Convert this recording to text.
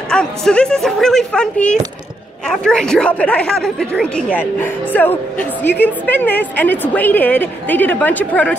So this is a really fun piece. After I drop it, I haven't been drinking yet. So you can spin this and it's weighted. They did a bunch of prototypes.